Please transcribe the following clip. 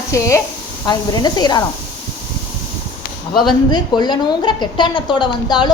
இவர் என்ன செய்யறாராம், அவ வந்து கொல்லணுங்கிற கெட்ட எண்ணத்தோட வந்தாலும்.